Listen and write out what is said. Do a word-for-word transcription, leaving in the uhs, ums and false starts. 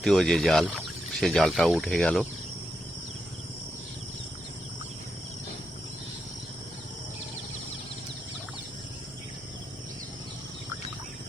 দ্বিতীয় যে জাল, সে জালটাও উঠে গেল।